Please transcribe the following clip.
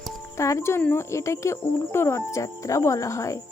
তার জন্য এটাকে উল্টো রথযাত্রা বলা হয়।